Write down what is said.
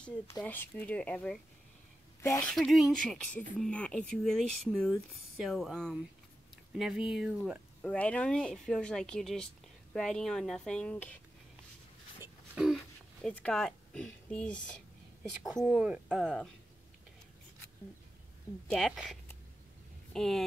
This is the best scooter ever. Best for doing tricks. It's really smooth, so whenever you ride on it, it feels like you're just riding on nothing. It's got this cool deck, and